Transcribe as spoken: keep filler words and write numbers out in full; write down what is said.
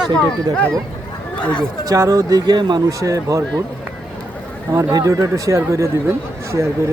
সেইটা একটু দেখাবো। এই যে চারোদিকে মানুষে ভরপুর। আমার ভিডিওটা একটু শেয়ার করে দিবেন, শেয়ার করে।